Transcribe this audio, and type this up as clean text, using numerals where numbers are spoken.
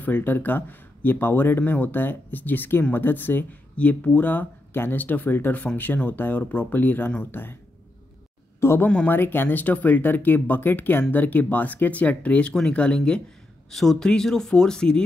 Filter का ये पावरहेड में होता है, जिसके मदद से ये पूरा canister filter function होता है और प्रॉपरली रन होता है। तो अब हम हमारे कैनिस्टर फिल्टर के बकेट के अंदर के बास्केट्स या ट्रेस को निकालेंगे। सो 304 सीरीज।